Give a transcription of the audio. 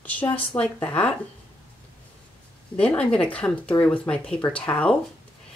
Just like that. Then I'm going to come through with my paper towel.